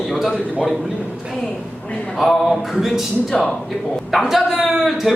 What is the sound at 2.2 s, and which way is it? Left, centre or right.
Speech, centre.